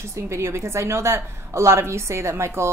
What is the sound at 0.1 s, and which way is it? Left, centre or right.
A woman's voice, right.